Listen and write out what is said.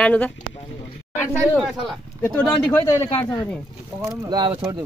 हान्नु त। यत्रो डन्डी खोइ त, यसले काट्छ भने। ल अब छोडिदेऊ।